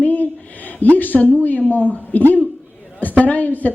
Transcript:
Ми їх шануємо, їм стараємося.